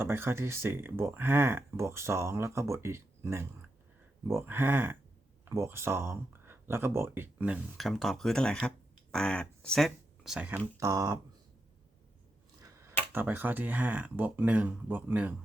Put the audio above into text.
ต่อไปข้อที่ 4 บวก 5 บวก 2 แล้วก็บวกอีก 1 บวก 5 บวก 2 แล้วก็บวกอีก 1คำตอบคือเท่าไหร่ครับ 8 เซตใส่คำตอบ ต่อไปข้อที่ 5 บวก 1 บวก 1